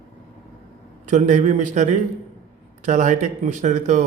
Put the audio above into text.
చూడండి, heavy machinery, చాలా hitech మిషనరీతో.